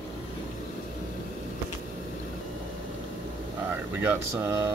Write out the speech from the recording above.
All right, we got some